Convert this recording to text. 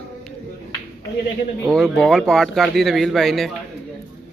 और ये देखें। और बॉल पार्ट कर दी नबील भाई ने।